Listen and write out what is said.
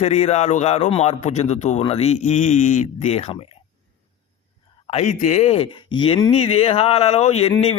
శరీరాలుగాను మార్పు చెందుతూ ఉన్నది ఈ దేహమే. అయితే ఎన్ని దేహాలలో ఎన్ని